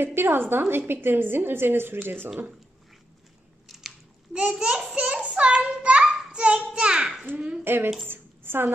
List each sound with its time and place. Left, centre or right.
0.0 s a woman's voice: right
3.6 s biting: centre
4.3 s a child's voice: centre
4.9 s a child's voice: right
7.6 s a woman's voice: right
8.1 s a sound: right